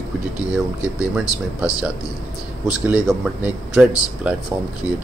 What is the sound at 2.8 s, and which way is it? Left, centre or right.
Speech, centre.